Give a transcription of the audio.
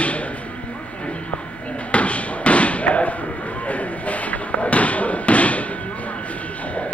Your family home.